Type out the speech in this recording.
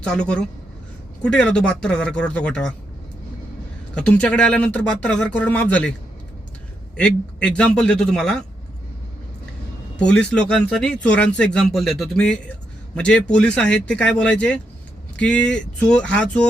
चालू करू. कुठे गेला तो 72,000 करोडचा घोटाळा? का तुमच्याकडे आल्यानंतर 72,000 करोड माफ झाले? एक एक्झाम्पल देतो तुम्हाला, पोलीस लोकांचं आणि चोरांचं एक्झाम्पल देतो. तुम्ही म्हणजे पोलीस आहेत ते काय बोलायचे की चोर हा चोर.